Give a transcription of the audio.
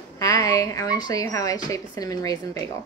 Hi, I want to show you how I shape a cinnamon raisin bagel.